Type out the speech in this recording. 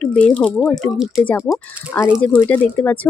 একটু বের হব, একটু ঘুরতে যাব। আর এই যে ঘড়িটা দেখতে পাচ্ছ।